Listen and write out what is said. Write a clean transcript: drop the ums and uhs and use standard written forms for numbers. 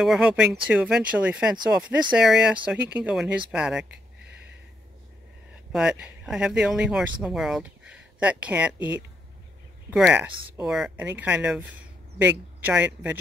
We're hoping to eventually fence off this area so he can go in his paddock. But I have the only horse in the world that can't eat grass or any kind of big giant